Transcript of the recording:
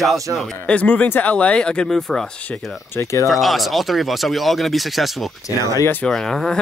No. Is moving to LA a good move for us? Shake it up. Shake it up. For us, all three of us, are we all going to be successful? Damn, how do you guys feel right now?